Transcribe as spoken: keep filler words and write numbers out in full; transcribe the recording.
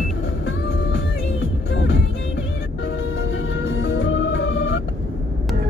தோழி துணையை.